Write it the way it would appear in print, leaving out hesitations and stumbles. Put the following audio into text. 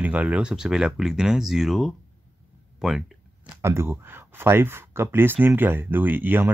निकाल रहे हो, सबसे पहले आपको लिख देना है 0 पॉइंट। अब देखो 5 का प्लेस नेम क्या है, देखो ये हमारा।